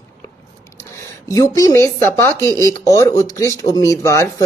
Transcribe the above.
UP में सपा के एक और उत्कृष्ट उम्मीदवार।